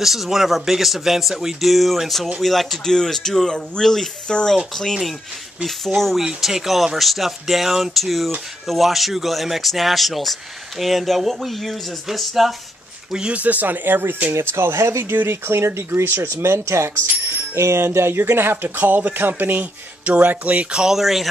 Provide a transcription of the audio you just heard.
This is one of our biggest events that we do, and so what we like to do is do a really thorough cleaning before we take all of our stuff down to the Washougal MX Nationals. And what we use is this stuff. We use this on everything. It's called Heavy Duty Cleaner Degreaser. It's Mentex. And you're going to have to call the company directly, call their